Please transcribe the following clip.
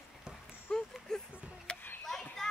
Like that.